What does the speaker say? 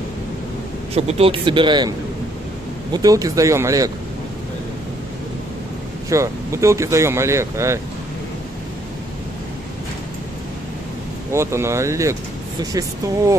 Что, бутылки собираем? Бутылки сдаем, Олег. Что, бутылки сдаем, Олег, ай. Вот оно, Олег, существо.